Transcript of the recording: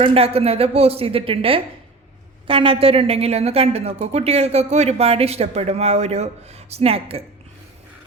ഉണ്ടാക്കുന്നത് പോസ്റ്റ് ചെയ്തിട്ടുണ്ട്. കാണാത്തവരുണ്ടെങ്കിൽ ഒന്ന് കണ്ടു നോക്കൂ. കുട്ടികൾക്കൊക്കെ ഒരുപാട് ഇഷ്ടപ്പെടും ആ ഒരു സ്നാക്ക്.